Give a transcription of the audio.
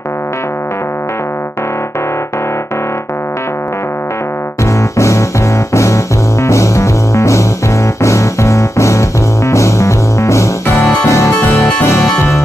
(no speech)